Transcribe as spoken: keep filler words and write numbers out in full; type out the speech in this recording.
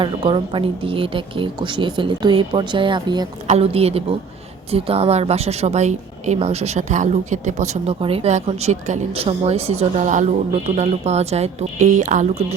আর গরম পানি দিয়ে এটাকে কষিয়ে ফেলে। তো এই পর্যায়ে আমি এক আলু দিয়ে দেব, যেহেতু আমার বাসার সবাই এই মাংসের সাথে আলু খেতে পছন্দ করে। তো এখন শীতকালীন সময় সিজনাল আলু, নতুন আলু পাওয়া যায়, তো এই আলু কিন্তু।